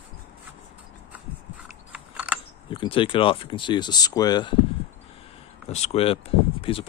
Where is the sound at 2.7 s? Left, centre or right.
Left.